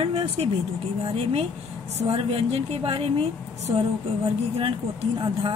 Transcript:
व उसके भेदों के बारे में, स्वर व्यंजन के बारे में, स्वरों के वर्गीकरण को तीन